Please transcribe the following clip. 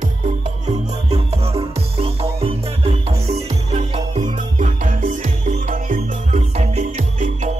Nyukur-nyukur, omongan kadang pusing, kayak kurang makan sih, kurang literasi, dikit-dikit.